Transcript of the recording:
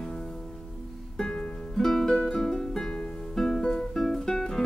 (no speech)